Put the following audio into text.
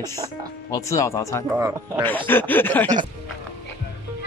我吃了早餐。啊，nice。